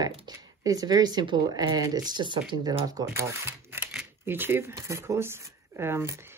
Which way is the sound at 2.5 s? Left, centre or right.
Right.